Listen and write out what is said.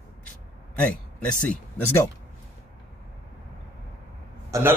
Hey, let's see. Let's go. Another.